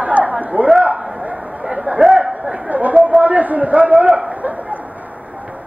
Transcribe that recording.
Buğra! Hey! O topu alıyorsunuz, hadi oğlum.